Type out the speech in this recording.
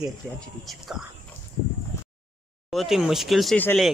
खेलते हैं चिड़ी छिक्का। बहुत ही मुश्किल से इसे ले।